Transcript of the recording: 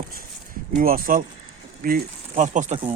Universal bir paspas takımı.